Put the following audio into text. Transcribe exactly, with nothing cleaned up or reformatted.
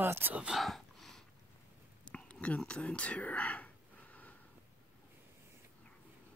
Lots of good things here.